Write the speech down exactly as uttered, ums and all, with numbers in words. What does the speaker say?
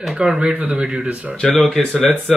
I can't wait for the video to start. Chalo, okay, so let's.